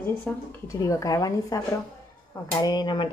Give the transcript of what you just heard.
જશે. ખીચડી વઘારવાની છે આપણે. વઘારે એના માટે.